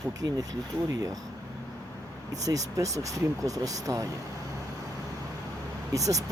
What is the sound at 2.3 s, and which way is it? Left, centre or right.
Speech, right.